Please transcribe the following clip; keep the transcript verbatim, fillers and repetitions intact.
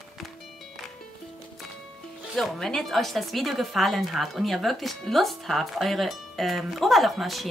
So, und wenn jetzt euch das Video gefallen hat und ihr wirklich Lust habt, eure ähm, Overlockmaschine